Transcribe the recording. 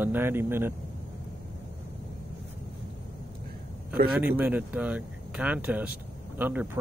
A 90-minute contest under